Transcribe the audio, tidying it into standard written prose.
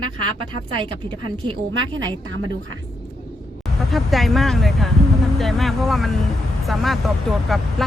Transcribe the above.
นะคะ ประทับใจกับผลิตภัณฑ์ KO มากแค่ไหนตามมาดูค่ะ ประทับใจมากเลยค่ะ ประทับใจมากเพราะว่ามันสามารถตอบโจทย์กับร่าง